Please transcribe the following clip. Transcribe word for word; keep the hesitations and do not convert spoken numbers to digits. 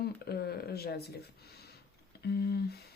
Е, жезлів.